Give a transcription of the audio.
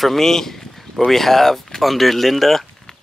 For me, what we have under Linda.